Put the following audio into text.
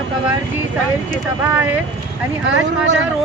पवारजी साहेबची सभा आहे आणि आज माझ्या रोड.